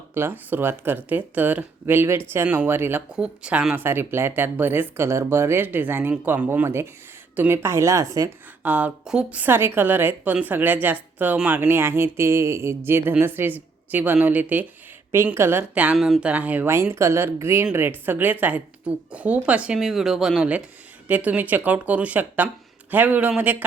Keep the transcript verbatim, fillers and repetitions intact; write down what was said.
ला सुरुवात करते. तर वेल्वेटच्या नऊवारीला खूप छान असा रिप्लाय, त्यात बरेच कलर, बरेच डिझायनिंग कॉम्बोमध्ये तुम्ही पाहिला असेल. खूप सारे कलर आहेत, पण सगळ्यात जास्त मागणी आहे ते जे धनश्रीची बनवले ते पिंक कलर, त्यानंतर आहे wine colour, green, red, सगळेच आहेत. तू खूप असे मी व्हिडिओ बनवलेत, ते तुम्ही चेकआउट करू शकता. ह्या व्हिडिओमध्ये.